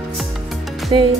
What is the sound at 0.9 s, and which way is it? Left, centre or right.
Speech, centre.